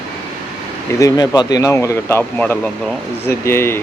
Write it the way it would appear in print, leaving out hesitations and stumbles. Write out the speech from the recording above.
இதுவுமே பார்த்தீங்கன்னா உங்களுக்கு டாப் மாடல் வந்துடும். ZDI.